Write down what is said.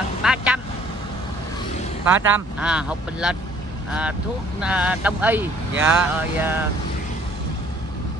300. 300. À, hộp bình lịch, thuốc đông y. Dạ. Rồi.